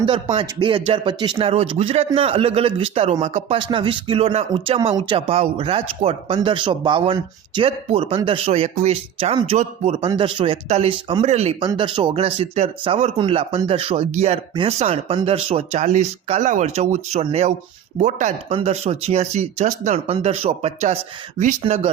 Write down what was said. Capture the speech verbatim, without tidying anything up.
પંદર પાંચ બે હજાર પચીસના રોજ ગુજરાતના અલગ અલગ વિસ્તારોમાં કપાસના વીસ કિલોના ઊંચામાં ઊંચા ભાવ: રાજકોટ પંદરસો બાવન, જેતપુર પંદરસો એકવીસ, જામજોધપુર પંદરસો એકતાલીસ, અમરેલી પંદરસો ઓગણસિત્તેર, સાવરકુંડલા પંદરસો અગિયાર, ભેંસાણ પંદરસો ચાલીસ, કાલાવડ ચૌદસો નેવું, બોટાદ પંદરસો છ્યાસી, જસદણ પંદરસો પચાસ, વિસનગર.